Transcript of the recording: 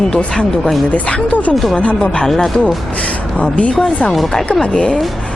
중도, 상도가 있는데 상도 정도만 한번 발라도 미관상으로 깔끔하게.